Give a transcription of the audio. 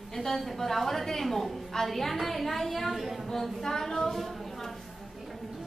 Entonces, por ahora tenemos Adriana, Elaya, Gonzalo.